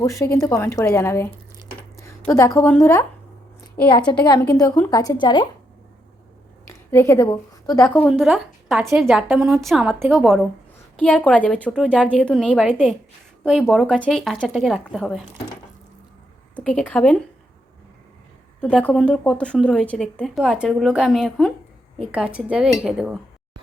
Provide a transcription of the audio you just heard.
অবশ্যই কিন্তু কমেন্ট করে জানাবে। তো দেখো বন্ধুরা, এই আচারটাকে আমি কিন্তু এখন কাচের জারে রেখে দেবো। তো দেখো বন্ধুরা, কাচের জারটা মনে হচ্ছে আমার থেকেও বড়। কি আর করা যাবে, ছোটো জার যেহেতু নেই বাড়িতে, তো এই বড় কাছেই আচারটাকে রাখতে হবে। তো কে কে খাবেন? তো দেখো বন্ধুরা, কত সুন্দর হয়েছে দেখতে। তো আচারগুলোকে আমি এখন এই কাচের জারে রেখে দেবো।